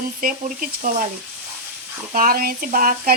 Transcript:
కొంచెంసేపు ఉడికించుకోవాలి. ఇది కారం వేసి బాగా.